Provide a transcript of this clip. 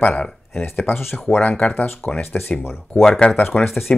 Parar. En este paso se jugarán cartas con este símbolo. Jugar cartas con este símbolo.